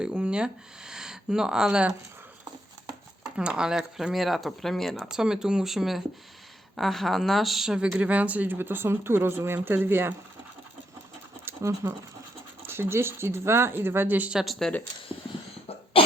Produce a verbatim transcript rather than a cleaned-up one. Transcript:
U mnie. No ale, no ale jak premiera, to premiera. Co my tu musimy? Aha, nasze wygrywające liczby to są tu, rozumiem, te dwie. Mhm. trzydzieści dwa i dwadzieścia cztery.